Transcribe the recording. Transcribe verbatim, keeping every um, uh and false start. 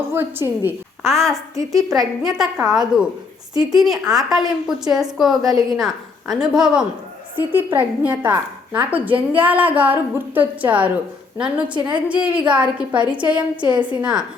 నవ్వొచ్చింది. ఆ స్థితి ప్రజ్ఞత కాదు. స్థితిని ఆకళింపు చేసుకోగలిగిన అనుభవం స్థితప్రజ్ఞత. నాకు జంధ్యాలగారు గుర్తొచ్చారు. నన్ను చిరంజీవిగారికి పరిచయం చేసిన.